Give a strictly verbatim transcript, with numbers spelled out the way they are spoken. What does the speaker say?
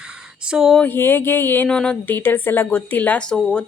So ಹೇಗೆ ಏನು ಅನ್ನೋದು ಡೀಟೇಲ್ಸ್ ಎಲ್ಲ ಗೊತ್ತಿಲ್ಲ. ಸೊ.